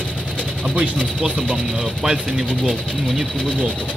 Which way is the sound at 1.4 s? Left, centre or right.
Right.